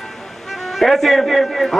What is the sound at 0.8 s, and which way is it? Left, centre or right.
Speech, centre.